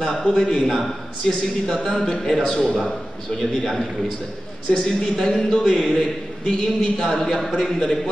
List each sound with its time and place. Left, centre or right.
0.0 s a man's voice: left; by 3.8 s centre
5.0 s a man's voice: left